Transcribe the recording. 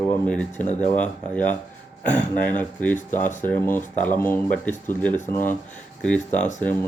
మీరు ఇచ్చిన దేవా అయ్యా నాయన క్రీస్తు ఆశ్రయము స్థలము బట్టి స్తుతి తెలుస్తున్నాం. క్రీస్తు ఆశ్రయం.